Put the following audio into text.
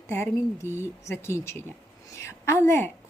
Термін дії закінчення. Але